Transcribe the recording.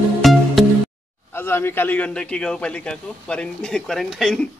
आज हामी कालीगण्डकी गाउँपालिकाको क्वारेन्टाइन।